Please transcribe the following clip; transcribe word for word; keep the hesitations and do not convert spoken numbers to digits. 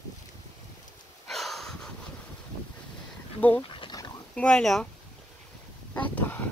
Bon, voilà. Attends.